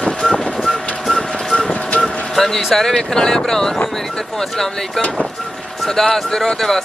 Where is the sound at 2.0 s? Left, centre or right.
Centre.